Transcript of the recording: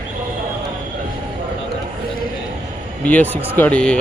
BS6 ಗಾಡಿ.